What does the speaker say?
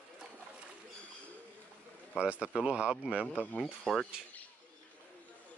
Parece que tá pelo rabo mesmo, tá muito forte.